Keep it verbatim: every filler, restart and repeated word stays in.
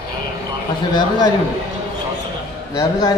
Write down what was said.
പക്ഷെ വേറൊരു കാര്യമുണ്ട്, വേറൊരു കാര്യം.